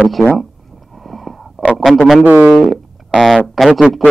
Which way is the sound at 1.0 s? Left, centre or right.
Centre.